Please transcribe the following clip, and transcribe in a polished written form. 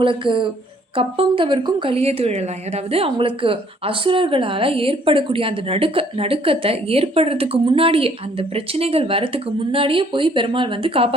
உங்களுக்கு கப்பம் தவிர்க்கும் கலிய துழலாய், அதாவது அவங்களுக்கு அசுரர்களால் ஏற்படக்கூடிய அந்த நடுக்கத்தை ஏற்படுறதுக்கு முன்னாடியே, அந்த பிரச்சனைகள் வரத்துக்கு முன்னாடியே போய் பெருமாள் வந்து.